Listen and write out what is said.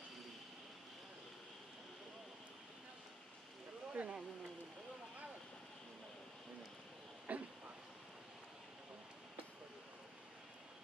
លីណាលីណាលីណា។